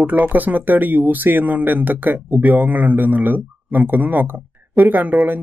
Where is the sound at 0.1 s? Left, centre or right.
Right.